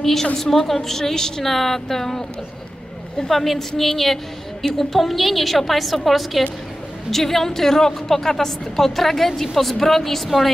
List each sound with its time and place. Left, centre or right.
0.0 s a woman's voice: centre
3.3 s a woman's voice: centre